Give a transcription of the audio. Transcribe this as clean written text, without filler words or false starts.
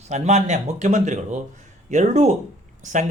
ಸನ್ಮಾನ್ಯ ಮುಖ್ಯಮಂತ್ರಿಗಳು ಎರಡೂ ಸಂಘ.